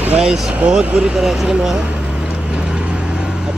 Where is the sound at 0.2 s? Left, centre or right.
Centre.